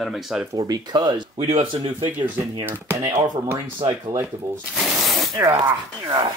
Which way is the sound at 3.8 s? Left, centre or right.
Right.